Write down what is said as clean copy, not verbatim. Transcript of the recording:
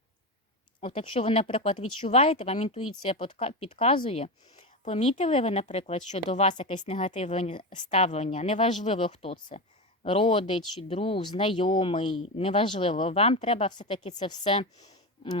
От якщо ви, наприклад, відчуваєте, вам інтуїція підказує, помітили ви, наприклад, що до вас якесь негативне ставлення, неважливо, хто це, родич, друг, знайомий, неважливо, вам треба все-таки це все.